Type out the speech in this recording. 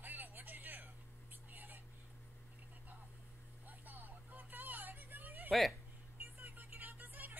What'd you do? Look at that dog. What dog? What dog? Where? He's like looking at the side.